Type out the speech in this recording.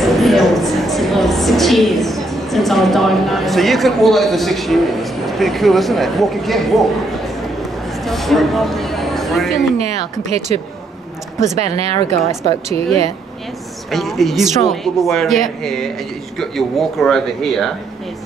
Yeah, it was 6 years since I was diagnosed. So you could walk that for 6 years. It's pretty cool, isn't it? Walk again, walk. Still feel wobbly. How are you feeling now compared to, it was about an hour ago I spoke to you, yeah. Yes. And you've Strong. walked all the way around here, and you've got your walker over here. Yes.